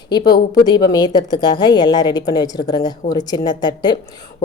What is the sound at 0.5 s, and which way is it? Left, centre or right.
Speech, centre.